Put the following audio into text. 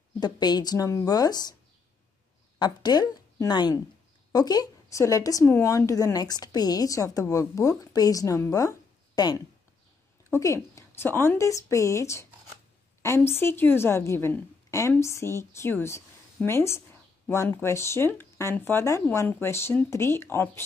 The page numbers up till 9. Okay, so let us move on to the next page of the workbook, page number 10. Okay, so on this page, MCQs are given. MCQs means one question, and for that one question, three options.